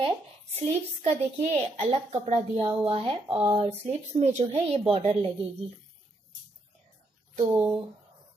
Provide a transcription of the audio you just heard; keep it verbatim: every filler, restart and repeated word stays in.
Sleeves का देखिए अलग कपड़ा दिया हुआ है और स्लीव्स में जो है ये बॉर्डर लगेगी। तो।